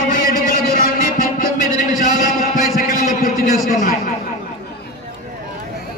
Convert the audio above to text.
అడుగుల దూరాన్ని 19 నిమిషాల 30 సెకండ్లు పూర్తి చేసుకున్నాయి.